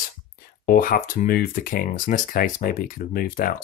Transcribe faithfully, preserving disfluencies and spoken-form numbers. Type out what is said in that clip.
or have to move the kings. In this case, maybe it could have moved out.